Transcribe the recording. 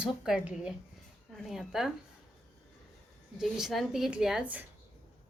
झोप काढलेली आहे आणि आता जे विश्रांती घेतली आज.